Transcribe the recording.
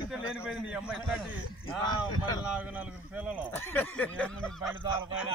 లేనిపోయింది నీ అమ్మ ఇట్లాంటి. మళ్ళీ నాకు నలుగురు పిల్లలు, బండి తోలుకొని.